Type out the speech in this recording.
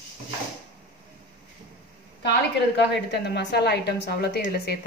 தாளிக்கிறதுக்காக எடுத்த அந்த மசாலா ஐட்டம்ஸ் அவ்வளோத்தையும் இதில் சேர்த்து.